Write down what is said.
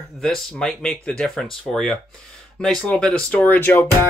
This might make the difference for you. Nice little bit of storage out back.